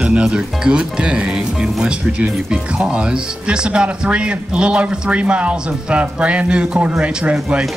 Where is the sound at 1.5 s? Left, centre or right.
Centre.